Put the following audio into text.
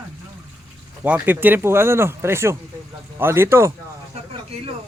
150 rin po, ano no, presyo. Oh, dito. Basta per kilo.